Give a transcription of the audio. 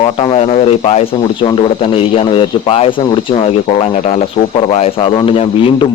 ഓട്ടം വരുന്നവരെ ഈ പായസം കുടിച്ചുകൊണ്ട് ഇവിടെ തന്നെ ഇരിക്കാന്ന് വിചാരിച്ചു. പായസം കുടിച്ച് നോക്കി, കൊള്ളാൻ കേട്ടോ, നല്ല സൂപ്പർ പായസം. അതുകൊണ്ട് ഞാൻ വീണ്ടും